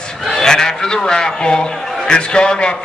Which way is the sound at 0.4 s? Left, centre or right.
Centre.